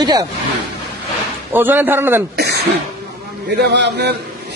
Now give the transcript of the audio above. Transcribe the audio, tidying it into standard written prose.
এটা ওজনের ধারণা দেন। এটা ভাই আপনার।